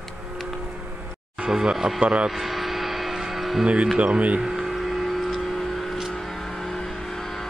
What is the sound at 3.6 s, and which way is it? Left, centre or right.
Speech, right.